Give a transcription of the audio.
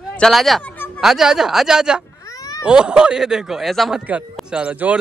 चल आजा आजा आजा आजा आजा। ओह ये देखो, ऐसा मत कर। चलो जोर।